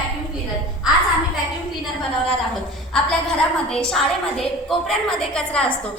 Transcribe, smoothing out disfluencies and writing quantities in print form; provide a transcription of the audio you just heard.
Vacuum cleaner. आज आम्ही vacuum cleaner बनवणार आहोत. आपल्या घरामध्ये, शाळेमध्ये, कोपऱ्यांमध्ये कचरा असतो.